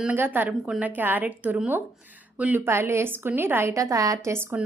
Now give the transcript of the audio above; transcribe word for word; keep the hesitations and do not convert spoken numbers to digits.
సన్నగా తరుముకున్న క్యారెట్ తురుము, ఉల్లిపాయలు వేసుకుని రైతా తయారు చేసుకున్నాం.